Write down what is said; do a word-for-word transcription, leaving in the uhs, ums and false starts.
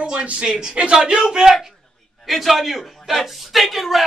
One scene. It's on you, Vic! It's on you. That stinking rat.